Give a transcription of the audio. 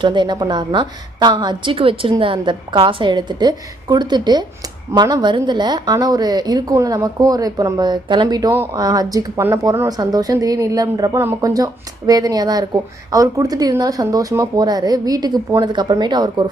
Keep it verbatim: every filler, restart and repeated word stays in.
வந்து என்ன பண்ணாருன்னா, தான் ஹஜ்ஜுக்கு வச்சுருந்த அந்த காசை எடுத்துட்டு கொடுத்துட்டு மனம் வருந்தலை. ஆனால் ஒரு இருக்கும்ல நமக்கும் ஒரு, இப்போ நம்ம கிளம்பிட்டோம் ஹஜ்ஜுக்கு பண்ண போகிறோன்னு ஒரு சந்தோஷம், திடீர்னு இல்லை அப்படின்றப்போ நம்ம கொஞ்சம் வேதனையாக தான் இருக்கும். அவர் கொடுத்துட்டு இருந்தாலும் சந்தோஷமாக போகிறாரு. வீட்டுக்கு போனதுக்கு அப்புறமேட்டு அவருக்கு ஒரு.